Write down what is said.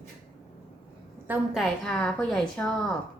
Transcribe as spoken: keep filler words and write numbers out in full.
ต้มไก่ค่ะพ่อใหญ่ชอบ